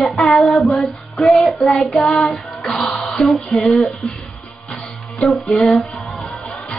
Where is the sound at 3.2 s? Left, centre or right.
Centre.